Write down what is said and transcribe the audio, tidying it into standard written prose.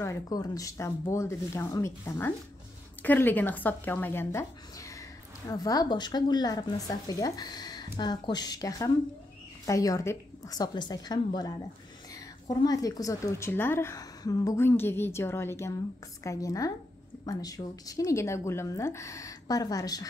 Chiroyli ko'rinishda bo'ldi degan umiddaman, kirligini hisobga olmaganda, va boshqa gullarimni safiga qo'shishga ham tayyor deb hisoblasak ham bo'ladi. Hurmatli kuzatuvchilar, bugungi videoroligim qisqagina, mana shu kichkinagina gulimni parvarishi.